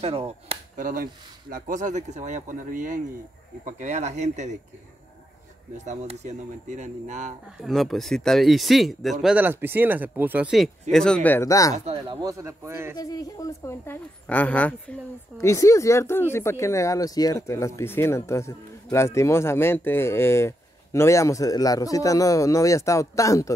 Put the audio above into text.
Pero la cosa es de que se vaya a poner bien y para que vea la gente de que no estamos diciendo mentiras ni nada. No, pues sí está bien. Y sí, después de las piscinas se puso así. Sí, eso es verdad. Hasta de la voz se le puede... Sí, porque sí dijeron unos comentarios. Ajá. Y sí es cierto, sí, para qué negarlo, es cierto, las piscinas. Entonces, lastimosamente, no veíamos, la Rosita no había estado tanto.